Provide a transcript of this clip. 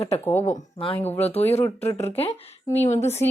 கோபம், நான் இங்கே இவ்வளோ துயருற்றுட்டு இருக்கேன், நீ வந்து.